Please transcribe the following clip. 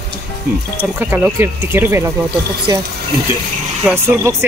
Sam kha ka lo kir tikir ve laklawh tawh bawk sia. Ruah sur bawk sia.